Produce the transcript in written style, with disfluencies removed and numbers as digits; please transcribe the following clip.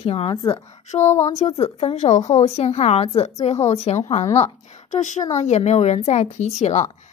挺儿子，说王秋子分手后陷害儿子，最后钱还了，这事呢也没有人再提起了。